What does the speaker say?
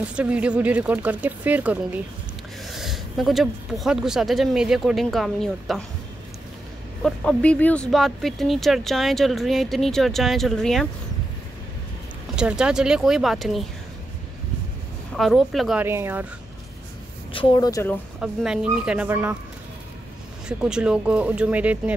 सोचा video record करके फिर करूँगी। मेरे को जब बहुत गुस्सा आता है जब मेरे अकॉर्डिंग काम नहीं होता। और अभी भी उस बात पे इतनी चर्चाएं चल रही हैं, इतनी चर्चाएं चल रही हैं। चर्चा चले कोई बात नहीं, आरोप लगा रहे हैं यार, छोड़ो चलो अब मैंने नहीं कहना, वरना फिर कुछ लोग जो मेरे इतने।